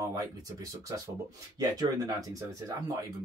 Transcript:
likely to be successful. But yeah, during the 1970s, I'm not even